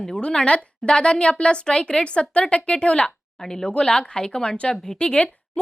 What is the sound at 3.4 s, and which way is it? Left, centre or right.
A woman's voice, centre.